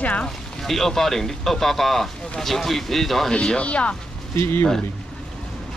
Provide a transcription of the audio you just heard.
你280，你288啊？你前几？你怎样下啊？ 1150。